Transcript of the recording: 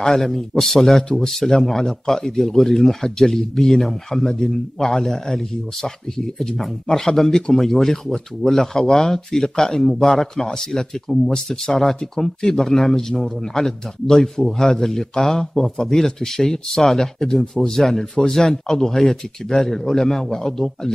العالمين، والصلاة والسلام على قائد الغر المحجلين نبينا محمد وعلى آله وصحبه أجمعين. مرحبا بكم أيها الإخوة والأخوات في لقاء مبارك مع أسئلتكم واستفساراتكم في برنامج نور على الدرب. ضيف هذا اللقاء هو فضيلة الشيخ صالح بن فوزان الفوزان، عضو هيئة كبار العلماء وعضو.